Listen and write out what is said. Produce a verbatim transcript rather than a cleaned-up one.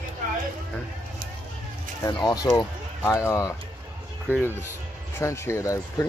Okay. And also, I uh, created this trench here that I pretty